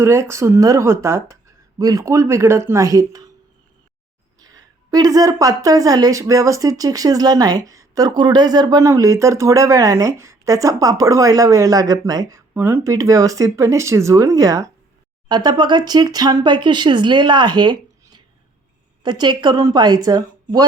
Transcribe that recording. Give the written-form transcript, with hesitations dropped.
सुरेख सुंदर होतात, बिलकुल बिघडत नाहीत. पीठ जर पातळ झाले, व्यवस्थित चीक शिजला नाही तर कुरडई जर बनवली तर थोड्या वेळाने त्याचा पापड व्हायला वेळ लागत नाही, म्हणून पीठ व्यवस्थितपणे शिजवून घ्या. आता बघा, चीक छानपैकी शिजलेला आहे, तर चेक करून पाहायचं. व.